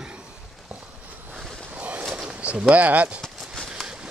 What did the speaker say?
So that